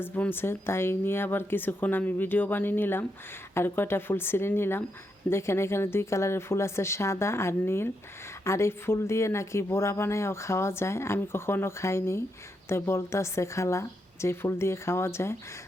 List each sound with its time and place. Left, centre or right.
0.3 s a woman's voice: left